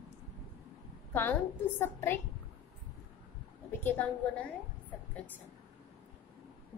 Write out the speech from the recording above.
Count to subtract. अभी क्या count करना है? सब्ट्रैक्शन।